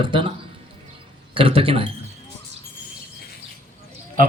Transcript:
करतं ना, करतं की नाही?